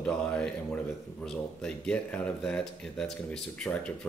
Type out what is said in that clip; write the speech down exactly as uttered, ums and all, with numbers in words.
Die, and whatever result they get out of that, that's gonna be subtracted from.